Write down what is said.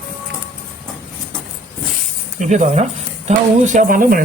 ဒီဖြစ်သွားပြီနော်။ဒါကိုဆရာဘာလုပ်မလဲ။